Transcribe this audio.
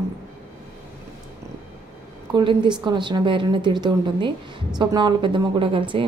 Cool drink తీసుకొని వచ్చిన బేరని తిడుతూ ఉంటుంది. స్వప్న వాళ్ళ పెద్దమ్మ కూడా కలిసి.